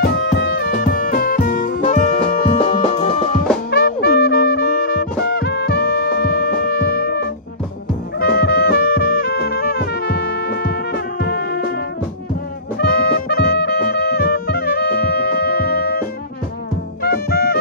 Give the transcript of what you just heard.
(no speech)